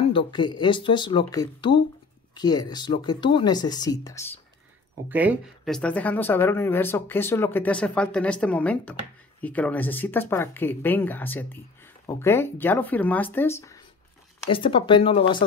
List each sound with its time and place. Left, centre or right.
0.0 s speech: centre
5.1 s speech: centre